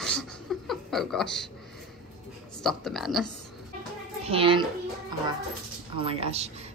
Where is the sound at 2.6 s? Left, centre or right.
Centre.